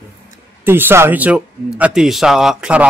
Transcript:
Tisa hi chu a tisa a thlarau.